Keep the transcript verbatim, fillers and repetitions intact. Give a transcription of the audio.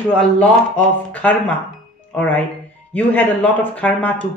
Through a lot of karma, all right? You had a lot of karma to